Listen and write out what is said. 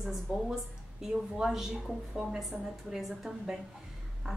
Boas e eu vou agir conforme essa natureza também.